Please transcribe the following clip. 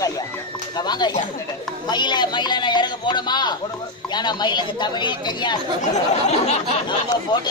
ஐயா வாங்க ஐயா. மயில மயில நான் இறங்க போடுமா? ஏன்னா மயிலுக்கு தமிழே தெரியாது. நம்ம போட்டு.